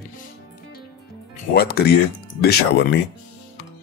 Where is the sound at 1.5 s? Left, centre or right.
Left.